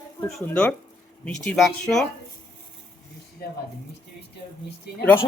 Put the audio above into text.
খুব সুন্দর মিষ্টির বাক্স। রস।